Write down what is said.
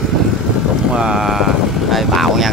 Cũng hơi bạo nha.